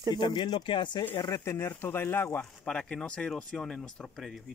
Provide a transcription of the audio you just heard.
Y también lo que hace es retener toda el agua para que no se erosione nuestro predio.